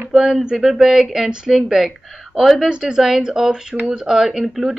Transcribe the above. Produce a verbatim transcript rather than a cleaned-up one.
Open, zipper back and sling back. All best designs of shoes are included.